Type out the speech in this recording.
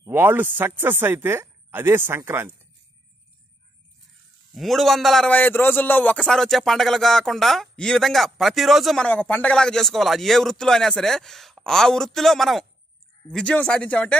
వాళ్ళు సక్సెస్ అయితే అదే సంక్రాంతి. 365 రోజుల్లో ఒకసారి వచ్చే పండగలు కాకుండా ఈ విధంగా ప్రతిరోజు మనం ఒక పండగలాగా చేసుకోవాలి. అది ఏ వృత్తిలో అయినా సరే ఆ వృత్తిలో మనం విజయం సాధించామంటే.